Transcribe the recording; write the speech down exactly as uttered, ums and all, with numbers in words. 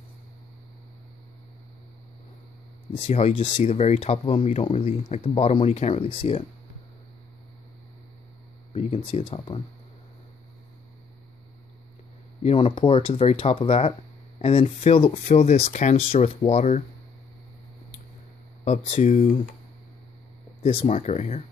You see how you just see the very top of them? You don't really, like the bottom one, you can't really see it. But you can see the top one. You don't wanna pour it to the very top of that. And then fill the, fill this canister with water up to this marker right here.